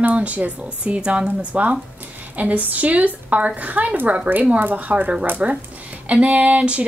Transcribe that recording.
She has little seeds on them as well. And the shoes are kind of rubbery, more of a harder rubber. And then she